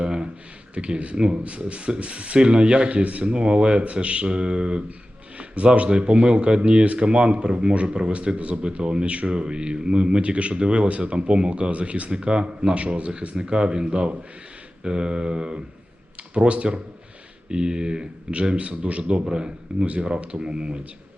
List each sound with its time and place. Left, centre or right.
0.0 s a sound: right
0.7 s speech: right
3.2 s speech: right